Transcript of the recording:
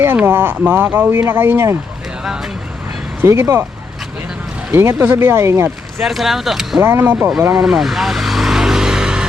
Yan, makakauwi na kayo niyan. Sige po. Ingat po sa biyahe, ingat. Sir, salamat to. Wala naman po, wala nga naman.